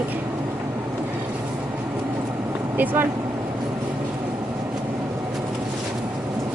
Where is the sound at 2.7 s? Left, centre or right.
Right.